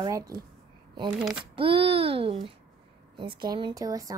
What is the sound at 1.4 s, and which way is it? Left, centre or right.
A child's voice, right.